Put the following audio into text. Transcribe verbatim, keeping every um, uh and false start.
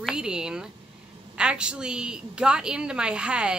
Reading actually got into my head.